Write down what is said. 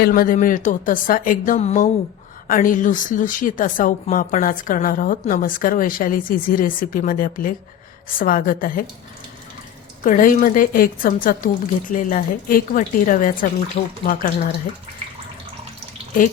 हॉटेलमध्ये मिळतो तसा एकदम मऊ आणि लुसलुशीत असा उपमा आपण आज करणार आहोत. नमस्कार, वैशालीच इझी रेसिपीमध्ये आपले स्वागत आहे. कढईमध्ये 1 चमचा तूप घेतलेला आहे. 1 वाटी रव्याचा मी इथं उपमा करणार आहे. 1